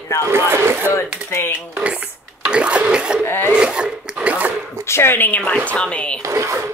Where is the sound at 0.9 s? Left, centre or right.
Left.